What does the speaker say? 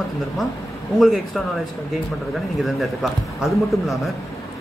தந்திருப்பான். உங்களுக்கு extra knowledge gain பண்ணுறதுக்கான நீங்கள் இதை வந்து எடுத்துக்கலாம். அது மட்டும் இல்லாமல்.